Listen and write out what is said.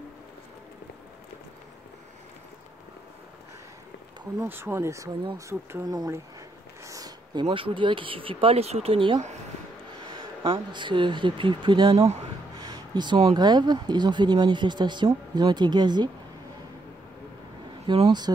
Prenons soin des soignants, soutenons-les. Et moi je vous dirais qu'il ne suffit pas de les soutenir, hein, parce que depuis plus d'un an, ils sont en grève, ils ont fait des manifestations, ils ont été gazés. Violence.